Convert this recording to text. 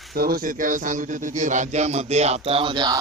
सर्व शेतकऱ्याला सांगू इच्छितो की राज्यामध्ये आता म्हणजे.